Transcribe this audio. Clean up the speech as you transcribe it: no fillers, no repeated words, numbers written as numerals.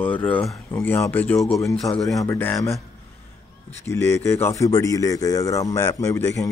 और क्योंकि यहाँ पे जो गोविंद सागर यहाँ पे डैम है, उसकी लेक है, काफ़ी बड़ी लेक है। अगर आप मैप में भी देखेंगे।